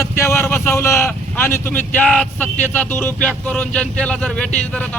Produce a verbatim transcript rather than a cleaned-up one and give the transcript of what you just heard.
सत्तेवर बसवलं आणि तुम्ही त्याच सत्तेचा दुरुपयोग करून जनतेला जर वेठीस धरत.